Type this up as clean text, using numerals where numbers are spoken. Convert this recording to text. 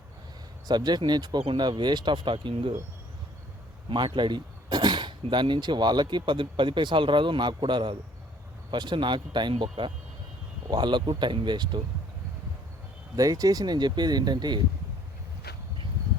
Subject నేర్చుకోకుండా waste of talking మాట్లాడి దాని నుంచి వాళ్ళకి 10 పైసలు రాదు, నాకు కూడా రాదు. ఫస్ట్ నాకు టైం బొక్క, వాళ్ళకు టైం వేస్ట్. దయచేసి నేను చెప్పేది ఏంటంటే.